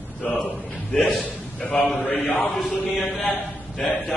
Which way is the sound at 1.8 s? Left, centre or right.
Centre.